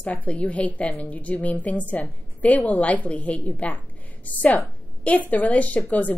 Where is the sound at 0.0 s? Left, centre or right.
Left.